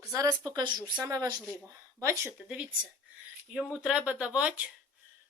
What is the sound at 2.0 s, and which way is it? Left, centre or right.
Speech, right.